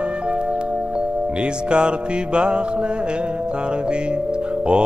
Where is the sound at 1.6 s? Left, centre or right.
Right.